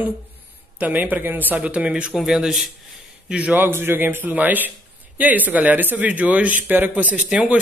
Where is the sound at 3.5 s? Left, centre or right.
Right.